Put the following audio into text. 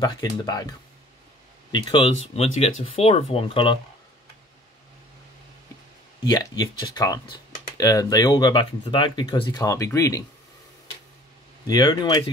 Back in the bag. Because once you get to 4 of one colour, yeah, you just can't. They all go back into the bag because you can't be greedy. The only way to